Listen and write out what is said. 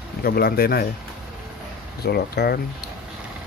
Ini kabel antena ya. Colokkan.